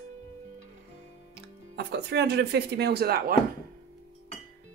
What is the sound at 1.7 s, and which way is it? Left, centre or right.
A woman's voice, right.